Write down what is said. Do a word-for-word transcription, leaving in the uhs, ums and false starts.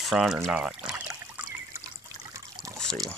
Front or not. Let's see.